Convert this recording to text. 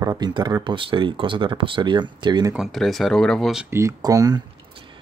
Para pintar repostería, cosas de repostería, que viene con tres aerógrafos y con